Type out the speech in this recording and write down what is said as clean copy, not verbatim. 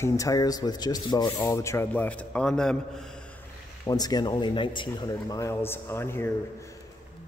Tires with just about all the tread left on them. Once again, only 1,900 miles on here.